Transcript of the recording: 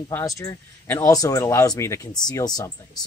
Posture, and also it allows me to conceal something.